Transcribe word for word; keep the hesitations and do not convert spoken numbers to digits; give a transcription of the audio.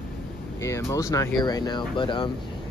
Yeah, Mo's not here right now, but um,